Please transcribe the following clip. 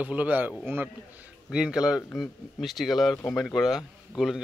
ফুল হবে। আর ওনার green colour, মিষ্টি colour combine করা, গোল্ডেন।